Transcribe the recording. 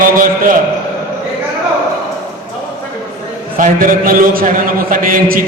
August साहित्यरत्न लोकशाहीर अण्णाभाऊ साठे यांची.